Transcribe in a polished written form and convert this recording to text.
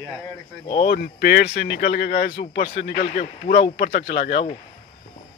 और पेड़ से निकल के गाइस, ऊपर से निकल के पूरा ऊपर तक चला गया वो।